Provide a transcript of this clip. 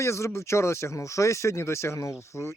Я зробив вчора досягнув, що я сьогодні досягнув.